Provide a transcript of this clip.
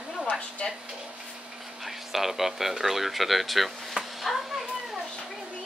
I'm gonna watch Deadpool. I thought about that earlier today too. Oh my gosh, really?